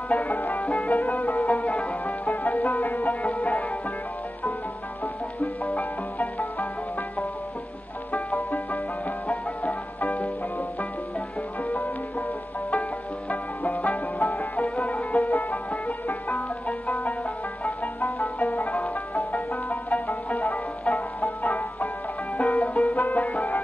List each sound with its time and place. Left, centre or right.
0.1 s music: left
5.0 s music: left
13.3 s music: left